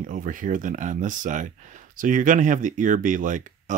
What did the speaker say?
Over here than on this side. So you're going to have the ear be like